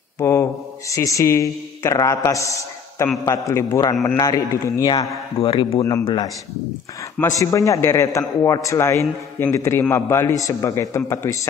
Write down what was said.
Posisi teratas tempat liburan menarik di dunia 2016. Masih banyak deretan awards lain yang diterima Bali sebagai tempat wisata.